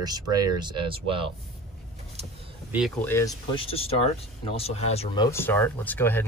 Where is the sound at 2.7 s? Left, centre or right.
Centre.